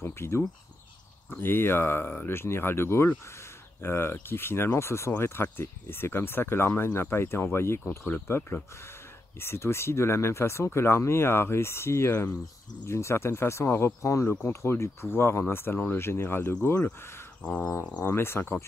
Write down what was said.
Pompidou et le général de Gaulle, qui finalement se sont rétractés. Et c'est comme ça que l'armée n'a pas été envoyée contre le peuple. Et c'est aussi de la même façon que l'armée a réussi d'une certaine façon à reprendre le contrôle du pouvoir en installant le général de Gaulle en mai 58.